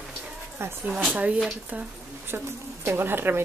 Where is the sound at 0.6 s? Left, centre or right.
Right.